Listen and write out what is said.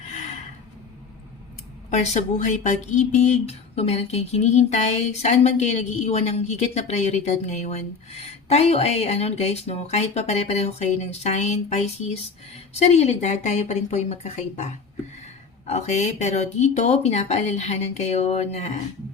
Or sa buhay pag-ibig, kung meron kayong hinihintay, saan man kayo nag-iiwan ng higit na prioridad ngayon. Tayo ay, ano guys, no, kahit pa pare-pareho kayo ng sign, Pisces, sa realidad, tayo pa rin po ay magkakaiba. Okay, pero dito, pinapaalalahanan kayo na